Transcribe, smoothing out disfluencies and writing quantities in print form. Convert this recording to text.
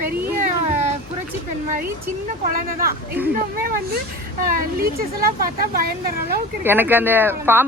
பெரிய புரட்சி பெண் மாதிரி சின்ன குழந்தை தான். இன்னுமே வந்து லீச்சஸ் எல்லாம் பார்த்தா பயந்துற அளவுக்கு இருக்கு. எனக்கு அந்த பாம்பு.